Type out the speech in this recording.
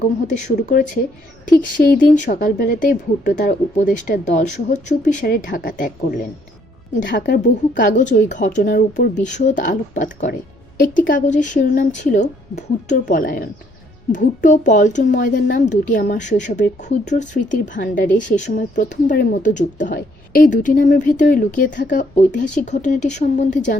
হতে শুরু করেছে, ঠিক সেই দিন সকালবেলাতেই ভুট্টো তার উপদেষ্টার দলসহ চুপিসারে ঢাকা ত্যাগ করলেন। ঢাকার বহু কাগজ ওই ঘটনার উপর বিশদ আলোকপাত করে। একটি কাগজের শিরোনাম ছিল ভুট্টোর পলায়ন। ভুট্টো ও পল্টন ময়দান নাম দুটি আমার শৈশবের ক্ষুদ্র স্মৃতির ভাণ্ডারে সে সময় প্রথমবারের মতো যুক্ত হয়। এই দুটি নামের ভেতরে লুকিয়ে থাকা ঐতিহাসিক ঘটনাটি সম্বন্ধে।